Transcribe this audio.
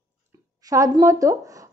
স্বাদ মতো।